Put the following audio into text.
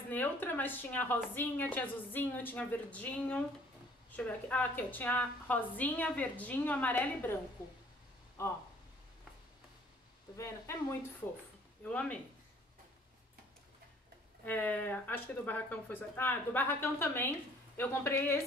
Neutra, mas tinha rosinha, tinha azulzinho, tinha verdinho. Deixa eu ver aqui. Ah, aqui, ó, tinha rosinha, verdinho, amarelo e branco. Ó. Tá vendo? É muito fofo. Eu amei. É, acho que do Barracão foi só... Ah, do Barracão também. Eu comprei esse.